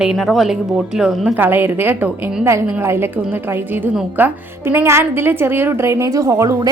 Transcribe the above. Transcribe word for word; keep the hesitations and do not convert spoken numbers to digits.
കണ്ടെയ്നറോ അല്ലെങ്കിൽ ബോട്ടിലോ ഒന്നും കളയരുത് കേട്ടോ. എന്തായാലും നിങ്ങൾ അതിലൊക്കെ ഒന്ന് ട്രൈ ചെയ്ത് നോക്കുക. പിന്നെ ഞാനിതിൽ ചെറിയൊരു ഡ്രെയിനേജ് ഹോൾ കൂടെ.